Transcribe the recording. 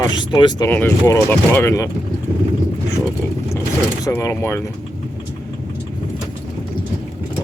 Аж з тої сторони ж города, правильно? Що тут? Та все нормально.